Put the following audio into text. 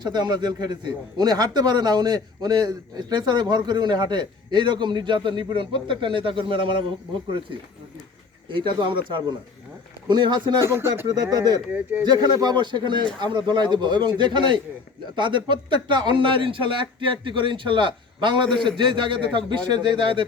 সাথে আমরা জেল খেটেছি। উনি হাঁটতে পারে না, উনি উনি স্ট্রেচারে ভর করে উনি হাঁটে। এইরকম নির্যাতন নিপীড়ন প্রত্যেকটা নেতাকর্মীরা আমরা ভোগ করেছি। এইটা তো আমরা ছাড়বো না। খুনি হাসিনা এবং তার প্রেতাত্মাদের যেখানে পাবো সেখানে আমরা দোলাই দেবো এবং যেখানেই তাদের প্রত্যেকটা অন্যায়ের ইনশাল্লাহ একটি একটি করে ইনশাল্লাহ বাংলাদেশের যে জায়গাতে থাক, বিশ্বের যে জায়গাতে।